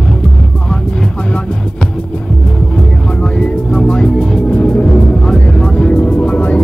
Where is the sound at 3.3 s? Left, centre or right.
Left.